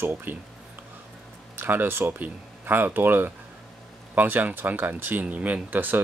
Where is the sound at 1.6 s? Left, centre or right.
Right.